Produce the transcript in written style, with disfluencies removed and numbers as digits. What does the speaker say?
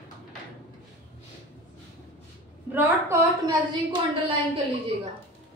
Broadcast messaging को underline कर लीजिएगा।